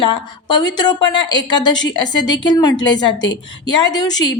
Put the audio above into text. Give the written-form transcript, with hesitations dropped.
पवित्रोपणा एकादशी असे देखील म्हटले जाते. या दिवशी.